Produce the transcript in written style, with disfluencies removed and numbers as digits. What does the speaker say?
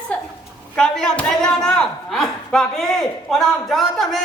કાભી સમજાઈ લેવાના. ભાભી, ઓના સમજાવો તમે.